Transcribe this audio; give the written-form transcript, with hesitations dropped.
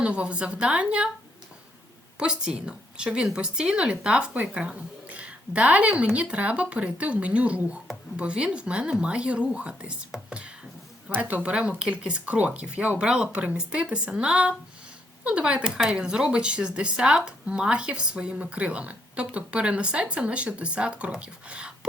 Виконував завдання постійно, щоб він постійно літав по екрану. Далі мені треба перейти в меню "Рух", бо він в мене має рухатись. Давайте оберемо кількість кроків. Я обрала переміститися на, ну, давайте хай він зробить 60 махів своїми крилами. Тобто перенесеться на 60 кроків.